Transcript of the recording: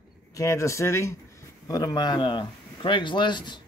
Kansas City. Put them on Craigslist.